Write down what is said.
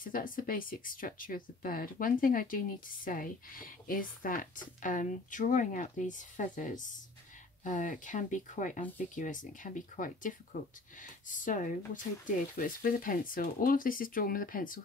So that's the basic structure of the bird. One thing I do need to say is that drawing out these feathers can be quite ambiguous and can be quite difficult. So what I did was, with a pencil, all of this is drawn with a pencil.